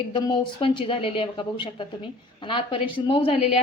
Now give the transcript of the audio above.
एकदम मऊ स्पंची झालेली आहे बघा, बघू शकता तुम्ही. आणि आतपर्यंत मऊ झालेली आहे.